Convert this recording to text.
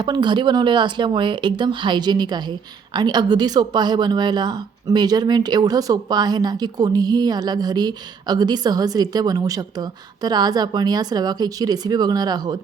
आपण घरी बनवलेला असल्यामुळे एकदम हायजेनिक आहे आणि अगदी सोपं आहे बनवायला. मेजरमेंट एवढं सोपं आहे ना की कोणीही याला घरी अगदी सहजरित्या बनवू शकतं. तर आज आपण याच रवा केकची रेसिपी बघणार आहोत.